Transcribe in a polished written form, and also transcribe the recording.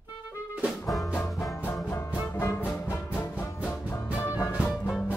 (no speech)